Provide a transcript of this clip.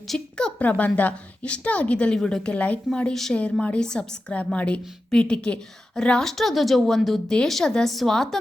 ಚಿಕ್ಕ ಪ್ರಬಂಧ. ಇಷ್ಟ ಆಗಿದ್ದಲ್ಲಿ ವಿಡಿಯೋಕ್ಕೆ ಲೈಕ್ ಮಾಡಿ, ಶೇರ್ ಮಾಡಿ, ಸಬ್ಸ್ಕ್ರೈಬ್ ಮಾಡಿ. ಪೀಠಿಕೆ: ರಾಷ್ಟ್ರಧ್ವಜವು ಒಂದು ದೇಶದ ಸ್ವಾತಂತ್ರ್ಯ.